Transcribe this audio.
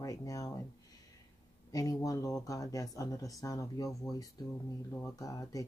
Right now, and anyone, Lord God, that's under the sound of your voice through me, Lord God, that